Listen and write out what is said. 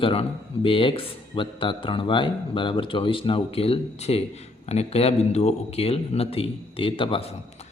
2x વત્તા 3y બરાબર 24ના ઉકેલ છે અને કયા બિંદુઓ ઉકેલ નથી તે તપાસો.